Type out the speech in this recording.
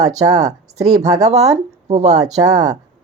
శ్రీ భగవాన్ ఉవాచ.